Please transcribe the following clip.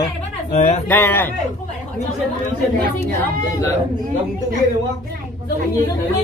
Đây này. Rồng tự nhiên đúng không? Tự nhiên.